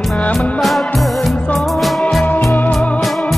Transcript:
ណាមិនដែលឃើញស។